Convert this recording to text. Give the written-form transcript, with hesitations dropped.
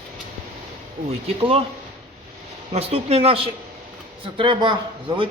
Витікло. Наступний наш, це треба залити.